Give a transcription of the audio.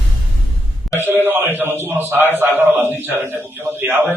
లక్షలైనా మనం ఇక్కడ నుంచి మనం సహాయ సహకారాలు అందించాలంటే ముఖ్యమంత్రి 50.